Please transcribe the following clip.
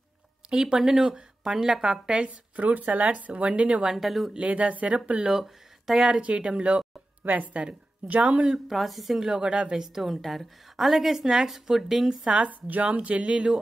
ఈ పండును పండ్ల cocktails, fruit salads, వండిన వంటలు లేదా సిరప్ల్లో తయారు చేయటంలో వేస్తారు. జాములు ప్రాసెసింగ్లో కూడా వేస్తూ ఉంటారు. అలాగే snacks, pudding, sauce, jam, జెల్లీలు,